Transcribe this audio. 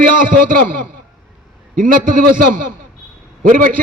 സ്തോത്രം. ഇന്നത്തെ ദിവസം ഒരുപക്ഷെ.